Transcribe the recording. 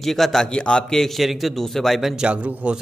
कीजिएगा ताकि आपके एक शेयरिंग से दूसरे भाई बहन जागरूक हो।